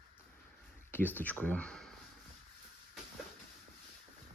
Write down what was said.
Кісточкою.